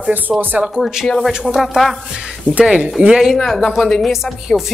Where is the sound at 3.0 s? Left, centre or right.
Right.